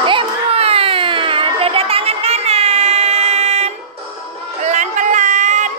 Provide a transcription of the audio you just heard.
Muah. Dada tangan kanan. Pelan-pelan.